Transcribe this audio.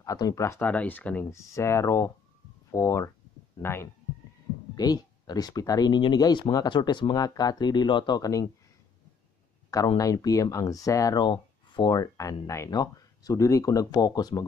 Atong iplastada is kaning 049. Okay, respetari ninyo ni guys, mga kasortes, mga ka 3D Lotto, kaning karong 9 PM ang 0, 4 and 9, no? So diri ko nag-focus.